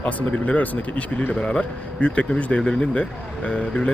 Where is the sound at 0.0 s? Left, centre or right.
Left.